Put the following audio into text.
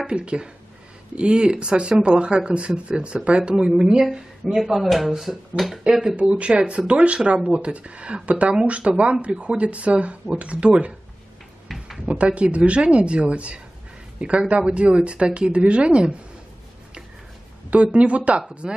Капельки и совсем плохая консистенция. Поэтому мне не понравилось. Вот этой получается дольше работать, потому что вам приходится вот вдоль вот такие движения делать. И когда вы делаете такие движения, то это не вот так вот, знаете.